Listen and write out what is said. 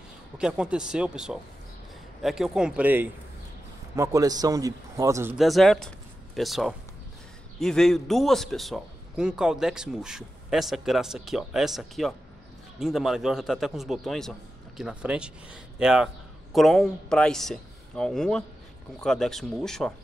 O que aconteceu, pessoal, é que eu comprei uma coleção de rosas do deserto, pessoal, e veio duas, pessoal, com um caudex murcho. Essa graça aqui, ó, essa aqui, ó, linda, maravilhosa, tá até com os botões, ó, aqui na frente. É a Crown Price, ó, uma com caudex murcho, ó.